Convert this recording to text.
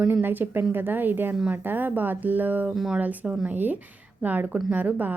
ఇందాక చెప్పాను కదా, ఇదే అనమాట. బాతుల్లో మోడల్స్లో ఉన్నాయి, వాళ్ళు ఆడుకుంటున్నారు. బాగా.